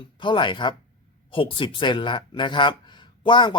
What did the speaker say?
เท่าไหร่ครับ 60 เซนละนะครับ กว้าง